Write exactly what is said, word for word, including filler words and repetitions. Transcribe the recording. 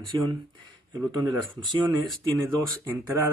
El botón de las funciones tiene dos entradas.